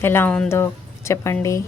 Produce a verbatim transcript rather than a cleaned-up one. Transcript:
ఎలా ఉందో చెప్పండి.